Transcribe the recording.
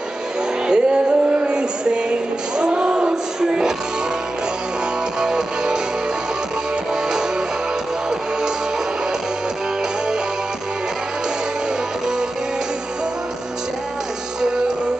Everything for free. Have you been here before? Shall I show?